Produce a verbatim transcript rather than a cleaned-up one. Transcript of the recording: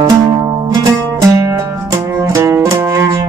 (no speech)